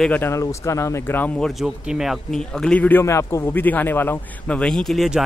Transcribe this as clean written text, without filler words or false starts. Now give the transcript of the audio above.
का टनल, उसका नाम है ग्राम मोर, जो कि मैं अपनी अगली वीडियो में आपको वो भी दिखाने वाला हूँ। मैं वहीं के लिए जाने।